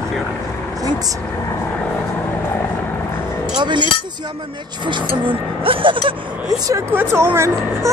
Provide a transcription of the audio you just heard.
Thanks. Da habe ich letztes Jahr mein Match fast verloren. Ist schon kurz Omen.